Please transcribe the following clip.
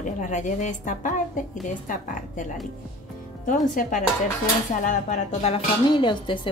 La rayé de esta parte y de esta parte la liga. Entonces, para hacer su ensalada para toda la familia, usted se